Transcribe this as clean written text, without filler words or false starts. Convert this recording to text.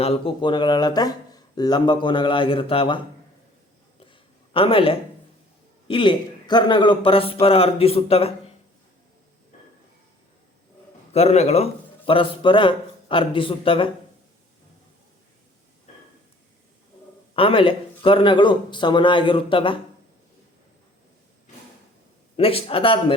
ನಾಲ್ಕು ಕೋನಗಳ ಅಳತೆ ಲಂಬ ಕೋನಗಳಾಗಿರ್ತಾವ. ಆಮೇಲೆ ಇಲ್ಲಿ ಕರ್ಣಗಳು ಪರಸ್ಪರ ಅರ್ಧಿಸುತ್ತವೆ. ಕರ್ಣಗಳು ಪರಸ್ಪರ ಅರ್ಧಿಸುತ್ತವೆ. ಆಮೇಲೆ ಕರ್ಣಗಳು ಸಮನಾಗಿರುತ್ತವೆ. ನೆಕ್ಸ್ಟ್ ಅದಾದಮೇಲೆ.